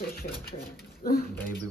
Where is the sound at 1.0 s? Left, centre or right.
Left.